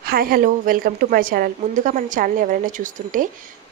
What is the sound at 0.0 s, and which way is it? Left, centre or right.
A woman's voice, right.